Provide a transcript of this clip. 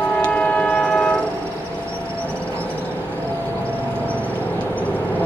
(no speech)